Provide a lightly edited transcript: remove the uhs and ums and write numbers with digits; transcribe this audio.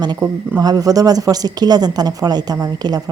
মানে খুব মহাবিপদের মাঝে পড়ছি, কিলা যেন তানে পড়াইতাম আমি কিলা।